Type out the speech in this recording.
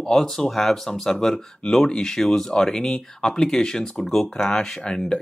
Also have some server load issues or any applications could go crash and